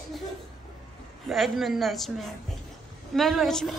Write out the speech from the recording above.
بعد منا عثمان. مالو عثمان؟